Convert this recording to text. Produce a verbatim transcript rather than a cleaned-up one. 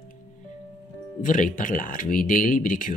Vorrei parlarvi dei libri che ho